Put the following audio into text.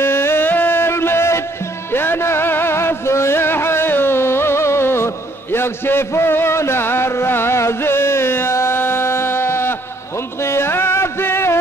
الميت يا ناس يا حيون يكشفون الرازية هم غياثي.